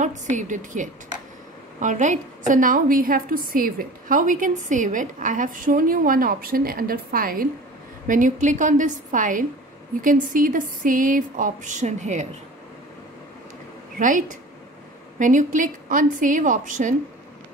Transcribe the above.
Not saved it yet. Alright, so now we have to save it. How we can save it? I have shown you one option under file. When you click on this file, you can see the save option here, right? When you click on save option,